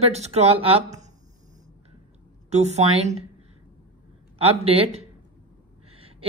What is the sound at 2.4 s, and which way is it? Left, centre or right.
Speech, right.